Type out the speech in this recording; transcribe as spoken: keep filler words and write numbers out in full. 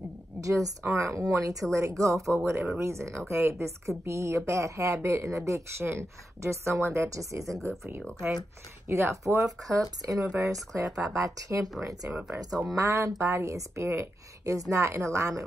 just aren't wanting to let it go for whatever reason, okay? This could be a bad habit, an addiction, just someone that just isn't good for you, okay? You got Four of Cups in reverse, clarified by Temperance in reverse. So mind, body, and spirit is not in alignment.